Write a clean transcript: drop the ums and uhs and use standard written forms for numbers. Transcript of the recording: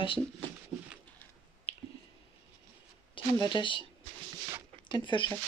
Dann würde ich den Fische.